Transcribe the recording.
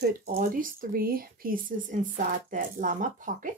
Put all these three pieces inside that llama pocket.